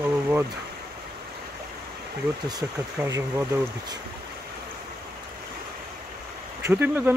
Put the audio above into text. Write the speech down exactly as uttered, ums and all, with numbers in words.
Ovu vodu. Ljute se kad kažem voda ubica. Čudi me da